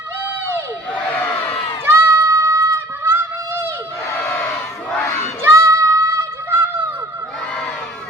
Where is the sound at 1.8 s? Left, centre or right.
Right.